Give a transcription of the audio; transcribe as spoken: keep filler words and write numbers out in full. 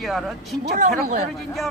알아? 진짜 벼락 뭐라는 거야? 떨어진 줄.